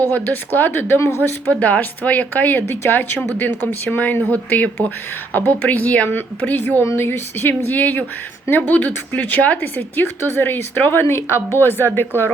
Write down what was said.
До складу домогосподарства, яка є дитячим будинком сімейного типу або прийомною сім'єю, не будуть включатися ті, хто зареєстрований або задекларований.